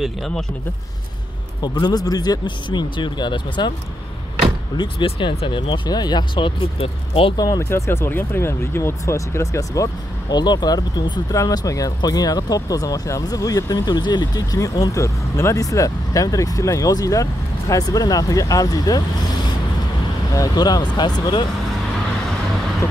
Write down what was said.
Bergan mashinada. Xo'p, bunimiz 173 mingcha yurgan adashmasam. Lyuks без konditsioner mashina, yaxshi holatda turibdi. Old tomonda kraskasi bor ekan, примерно 20-30% kraskasi bor. Oldi orqalari butun, usultir almashmagan. Qolgan yog'i top-toza mashinamiz. Bu 7450 ga 2014. Nima deysizlar? Kommentariyga fikrlarni yozinglar. Qaysi biri narxiga arziydi? Ko'ramiz, qaysi biri.